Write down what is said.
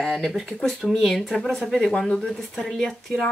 Bene, perché questo mi entra, però sapete quando dovete stare lì a tirare.